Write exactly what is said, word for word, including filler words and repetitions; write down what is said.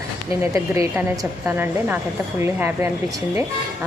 నేనైతే గ్రేట్ అనే చెప్తానండి. నాకైతే ఫుల్ హ్యాపీ అనిపించింది.